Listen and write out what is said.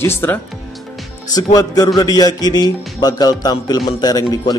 Gistra. Skuad Garuda diyakini bakal tampil mentereng di